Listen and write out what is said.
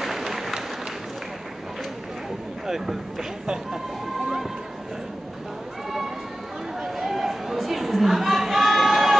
Moi aussi, je vous aime.